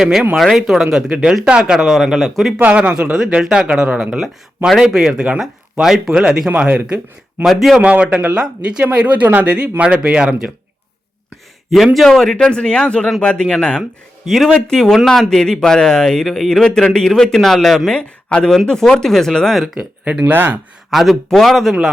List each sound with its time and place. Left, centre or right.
0.0 s speech: centre
2.1 s a man's voice: centre
2.6 s speech: right
7.4 s a man's voice: centre
7.8 s speech: right
11.9 s speech: centre
14.3 s speech: centre
20.1 s speech: right
20.9 s a man's voice: centre